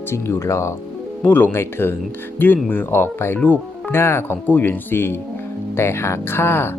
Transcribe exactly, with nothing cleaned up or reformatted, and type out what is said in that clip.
จริงอยู่หรอก มู่หลงไงเถิงยื่นมือออกไปลูบหน้าของกู้หยุนซี แต่หากข้า